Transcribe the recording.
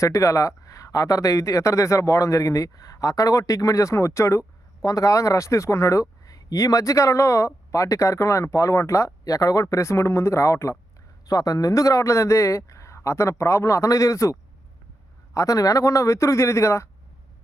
Set కాల. ఆ తర్వాత ఇతర దేశాలు పోవడం జరిగింది. అక్కడ కూడా ట్రీట్మెంట్ చేసుకుని వచ్చాడు. కొంతకాలంగా రెస్ట్ తీసుకుంటున్నాడు. ఈ మధ్యకాలంలో పార్టీ కార్యక్రమంలో ఆయన పాల్గొనట్లా, ఎక్కడ కూడా ప్రెస్ మీట్ ముందుకు రావట్లా. సో అతను ఎందుకు రావట్లేదు అనేది అతని ప్రాబ్లం అతనికి తెలుసు, అతను వెనకున్న వ్యక్తులకు తెలియదు కదా.